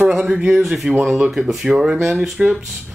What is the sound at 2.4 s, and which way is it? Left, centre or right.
Speech, right.